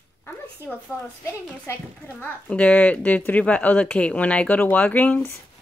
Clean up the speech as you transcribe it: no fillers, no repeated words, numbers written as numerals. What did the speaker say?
I'm gonna see what photos fit in here so I can put them up. They're 3 by, oh, okay. When I go to Walgreens,